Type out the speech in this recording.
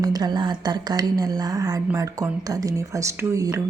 ಇದ್ರಲ್ಲ, ಆ ತರಕಾರಿನೆಲ್ಲ ಆ್ಯಡ್ ಮಾಡ್ಕೊತಾ ಇದ್ದೀನಿ. ಫಸ್ಟು ಈರುಳ್ಳಿ.